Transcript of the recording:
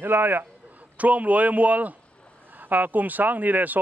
Helaiah Thuamluai mual kum 20.